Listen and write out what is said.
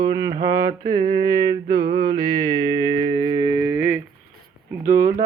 হাতের দোলে দোলা।